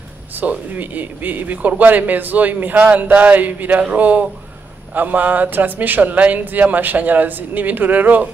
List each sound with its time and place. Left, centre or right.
0.4 s a man's voice: right